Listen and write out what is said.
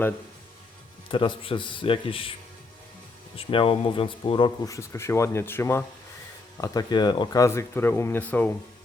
Teraz przez jakieś, śmiało mówiąc, pół roku wszystko się ładnie trzyma, a takie okazy, które u mnie są,